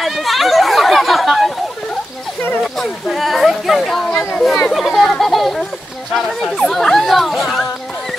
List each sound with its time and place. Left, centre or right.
0.0 s chatter: centre
2.6 s a sound: centre
6.1 s speech: centre